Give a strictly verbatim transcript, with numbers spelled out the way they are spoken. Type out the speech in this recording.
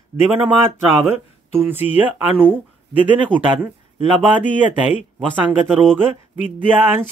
දෙවන මාත්‍රාව තුන්සිය අනූ දෙදෙනෙකුටත් ලබා දී ඇතැයි වසංගත රෝග විද්‍යා අංශ.